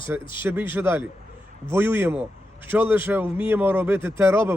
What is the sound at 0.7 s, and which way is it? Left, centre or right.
Speech, centre.